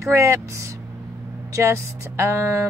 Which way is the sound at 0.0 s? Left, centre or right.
Right.